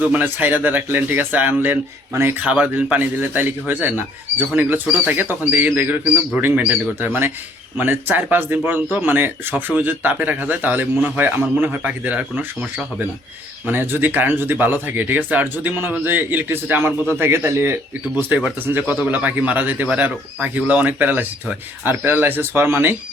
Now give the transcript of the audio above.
মানে ছাইরাতে রাখলেন, ঠিক আছে, আনলেন, মানে খাবার দিলেন, পানি দিলেন, তাইলে কি হয়ে যায় না। যখন এগুলো ছোটো থাকে তখন থেকে কিন্তু এগুলো কিন্তু ব্রুডিং মেনটেন করতে হয়। মানে মানে 4-5 দিন পর্যন্ত মানে সবসময় যদি তাপে রাখা যায় তাহলে আমার মনে হয় পাখিদের আর কোনো সমস্যা হবে না। মানে যদি কারেন্ট যদি ভালো থাকে, ঠিক আছে। আর যদি মনে হয় যে ইলেকট্রিসিটি আমার মতো থাকে তাহলে একটু বুঝতেই পারতেছেন যে কতগুলো পাখি মারা যেতে পারে। আর পাখিগুলো অনেক প্যারালাইসিস হয়, আর প্যারালাইসিস হওয়ার মানেই।